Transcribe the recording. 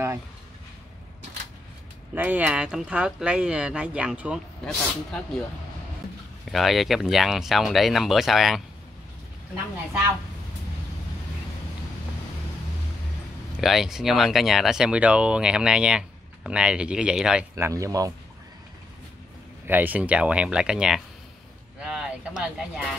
Rồi lấy tấm thớt, lấy nãy dằn xuống để coi tấm thớt vừa. Rồi cái mình dằn xong để 5 bữa sau ăn. 5 ngày sau. Rồi xin cảm ơn cả nhà đã xem video ngày hôm nay nha. Hôm nay thì chỉ có vậy thôi, làm dưa môn. Rồi xin chào và hẹn gặp lại cả nhà. Rồi cảm ơn cả nhà.